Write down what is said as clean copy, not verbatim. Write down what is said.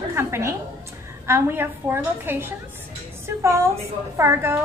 Company. We have four locations: Sioux Falls, Fargo,